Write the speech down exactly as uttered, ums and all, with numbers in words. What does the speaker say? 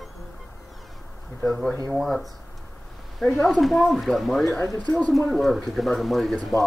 He does what he wants. Hey, got some bombs. Got money. I can steal some money. Whatever. Can come back with money, get some bombs.